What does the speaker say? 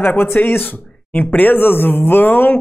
Vai acontecer isso. Empresas vão